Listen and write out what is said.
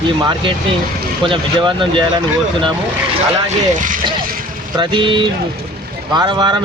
ఈ మార్కెట్ని కొంచెం విజయవంతం చేయాలని కోరుతున్నాము. అలాగే ప్రతి వారం వారం.